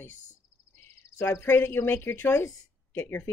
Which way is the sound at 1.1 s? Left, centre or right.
Left.